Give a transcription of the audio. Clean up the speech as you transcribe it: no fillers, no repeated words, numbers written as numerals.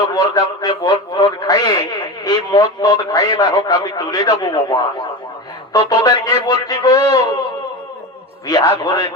বরযাত্রী মদ টদ খাইয়ে, এই মদ টদ খাইয়ে না হোক আমি চলে যাবো বাবা। তো তোদেরকে বলছি গো, বিহা ঘরে।